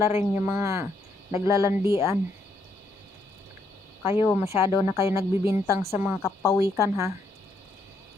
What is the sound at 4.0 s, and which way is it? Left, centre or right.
Speech, left.